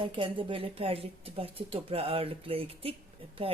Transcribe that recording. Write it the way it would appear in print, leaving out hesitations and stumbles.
Ekerken de böyle perlit bahçe toprağı ağırlıklı ektik.